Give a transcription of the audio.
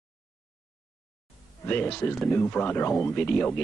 This is the new Frogger home video game.